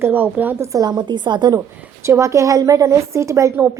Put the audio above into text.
કરવા ઉપરાંત સલામતી સાધનો જેવા કે હેલ્મેટ અને સીટ બેલ્ટનો ઉપયોગ.